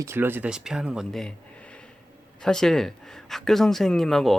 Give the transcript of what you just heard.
길러지다시피 하는 건데, 사실 학교 선생님하고.